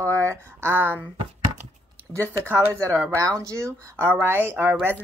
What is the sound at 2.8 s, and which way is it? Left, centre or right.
A woman's voice, right.